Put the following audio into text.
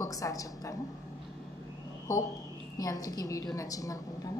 ఒకసారి చెప్తాను. హోప్ మీ అందరికీ వీడియో నచ్చింది అనుకుంటాను.